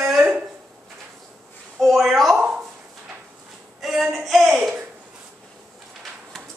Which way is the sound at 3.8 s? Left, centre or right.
Centre.